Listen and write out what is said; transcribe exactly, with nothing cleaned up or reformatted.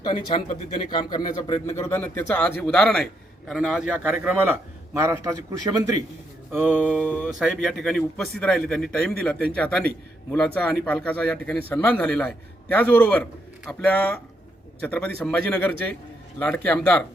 आणि छान पद्धतीने काम करण्याचा प्रयत्न करत आहे. त्याचं आज हे उदाहरण आहे, कारण आज या कार्यक्रमाला महाराष्ट्राचे कृषीमंत्री अ, साहेब या ठिकाणी उपस्थित राहिले, त्यांनी टाईम दिला, त्यांच्या हाताने मुलाचा आणि पालकाचा या ठिकाणी सन्मान झालेला आहे. त्याचबरोबर आपल्या छत्रपती संभाजीनगरचे लाडके आमदार.